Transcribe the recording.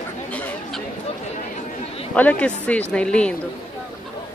Olha que cisne lindo.